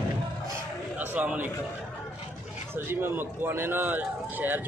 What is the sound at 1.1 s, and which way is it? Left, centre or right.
Speech, centre.